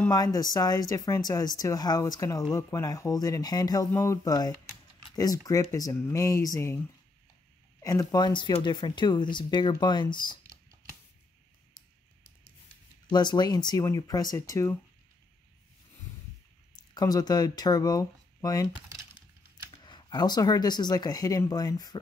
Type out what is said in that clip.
Mind the size difference as to how it's gonna look when I hold it in handheld mode, but this grip is amazing. And the buttons feel different too. There's bigger buttons. Less latency when you press it too. Comes with a turbo button. I also heard this is like a hidden button.